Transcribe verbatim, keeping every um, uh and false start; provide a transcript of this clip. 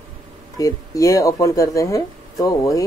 फिर ये ओपन करते हैं तो वही।